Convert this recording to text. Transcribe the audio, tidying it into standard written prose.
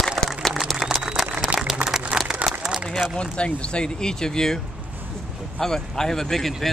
I only have one thing to say to each of you. I have a big investment.